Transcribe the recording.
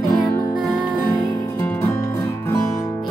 Lemonade.